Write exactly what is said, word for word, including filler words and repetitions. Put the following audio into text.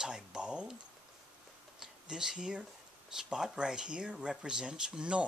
Tybal. This here spot right here represents north.